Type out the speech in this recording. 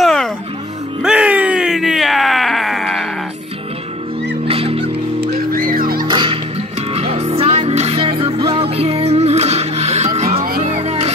Maniac! Silences are broken.